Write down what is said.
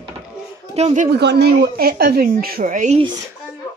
Don't think we've got any oven trays.